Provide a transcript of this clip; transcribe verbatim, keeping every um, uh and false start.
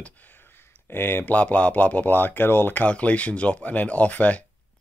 Um, blah, blah, blah, blah, blah. Get all the calculations up and then offer.